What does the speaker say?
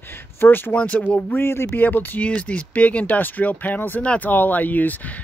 First ones that will really be able to use these big industrial panels, and that's all I use.